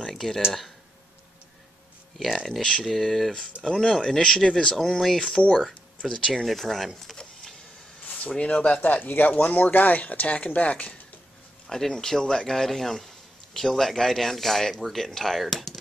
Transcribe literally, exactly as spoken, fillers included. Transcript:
Might get a, yeah, initiative. Oh no, initiative is only four for the Tyranid Prime. So what do you know about that? You got one more guy attacking back. I didn't kill that guy down. Kill that guy down. Guy, we're getting tired.